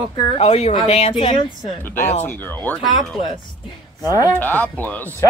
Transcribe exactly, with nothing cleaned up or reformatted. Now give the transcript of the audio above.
Oh, you were I was dancing? Dancing. The dancing girl, working Topless. Girl. Huh? Topless.